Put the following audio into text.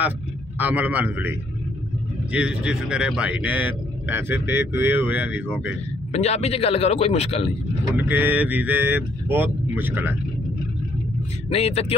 आमल मंजली, जिस जिस मेरे भाई ने पैसे पे किए हुए हैं वीज़ों के। ਪੰਜਾਬੀ 'ਚ ਗੱਲ ਕਰੋ, ਕੋਈ ਮੁਸ਼ਕਲ ਨਹੀਂ। उनके वीज़े बहुत मुश्किल है। ਨਹੀਂ ਤਾਂ।